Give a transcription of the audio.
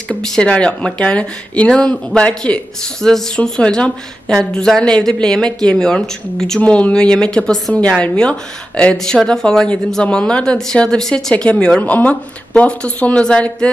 Çıkıp bir şeyler yapmak. Yani inanın belki size şunu söyleyeceğim. Yani düzenli evde bile yemek yemiyorum. Çünkü gücüm olmuyor, yemek yapasım gelmiyor. Dışarıda falan yediğim zamanlarda dışarıda bir şey çekemiyorum. Ama bu hafta sonu özellikle.